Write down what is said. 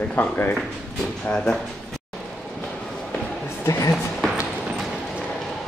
I can't go any further. The stairs.